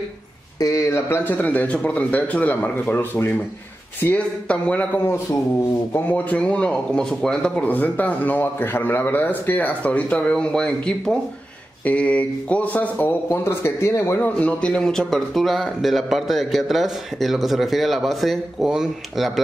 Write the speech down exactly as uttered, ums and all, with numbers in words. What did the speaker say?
Eh, la plancha treinta y ocho por treinta y ocho de la marca Color Sublime. Si es tan buena como su combo ocho en uno o como su cuarenta por sesenta, no va a quejarme. La verdad es que hasta ahorita veo un buen equipo. Eh, cosas o contras que tiene, bueno, no tiene mucha apertura de la parte de aquí atrás en lo que se refiere a la base con la plancha.